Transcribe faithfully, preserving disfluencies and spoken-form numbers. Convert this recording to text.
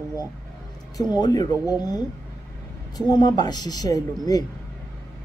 Wọn kí wọ́n ó lè rọ́wọ́ mú, kí wọ́n má bàa ṣiṣẹ́ ẹlòmíì.